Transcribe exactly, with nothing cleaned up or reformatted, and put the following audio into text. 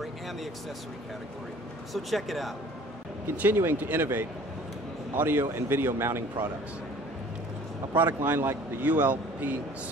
And the accessory category. So check it out. Continuing to innovate audio and video mounting products. A product line like the U L P